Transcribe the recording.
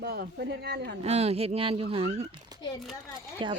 บ่เพิ่นเฮ็ดงานอยู่หั่น เออเฮ็ดงานอยู่หัน เห็นแล้วก็ จะเอา